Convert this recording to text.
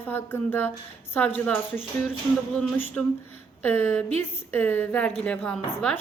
Hakkında savcılığa suç duyurusunda bulunmuştum. Biz vergi levhamız var.